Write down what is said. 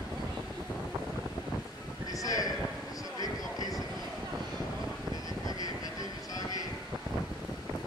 Ise, Sabik Oki Sama, Matthew Musagi.